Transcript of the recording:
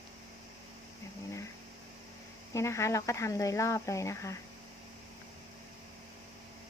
แบบนี้นะ เนี่ยนะคะ เราก็ทำโดยรอบเลยนะคะ